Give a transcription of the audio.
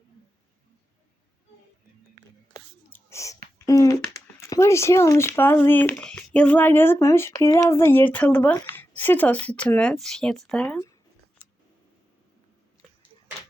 Böyle şey olmuş, bazı yazılar gözükmemiş. Biraz da yırtıldı bu. Süt o sütümüz fiyatı da.